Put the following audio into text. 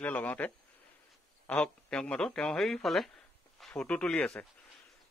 লগাওঁতে। আহক, তেওঁক মাতো। তেওঁ সেইফালে ফটো তুলি আছে।